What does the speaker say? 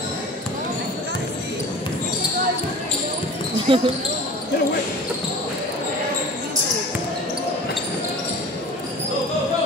Get away.